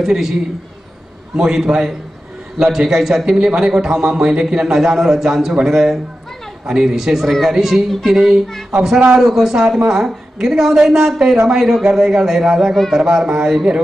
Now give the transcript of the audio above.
ऋषि मोहित भए। ल ठिकै छ, तिमीले भनेको ठाउँमा मैले किन नजानु र जान्छु भनेर। अनि ऋष्यशृङ्ग ऋषि तिनै अप्सराहरूको साथमा गीत गाउँदै नाच्दै रमाइलो गर्दै गर्दै राजाको दरबारमा आए। मेरो।